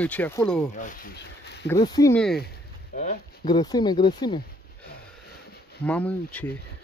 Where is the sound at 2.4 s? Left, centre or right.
Left.